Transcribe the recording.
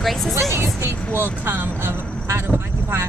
Great success. What do you think will come out of Occupy?